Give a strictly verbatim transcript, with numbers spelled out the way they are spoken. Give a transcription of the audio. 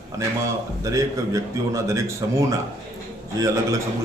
અને એમાં દરેક વ્યક્તિઓના, દરેક સમૂહના જે અલગ અલગ સમૂહ.